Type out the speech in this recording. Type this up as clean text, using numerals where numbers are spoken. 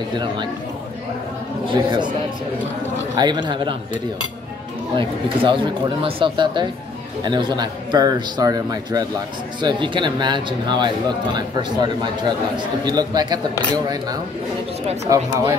Didn't like me. Because I even have it on video. Like, because I was recording myself that day, and it was when I first started my dreadlocks. So if you can imagine how I looked when I first started my dreadlocks. If you look back at the video right now of how I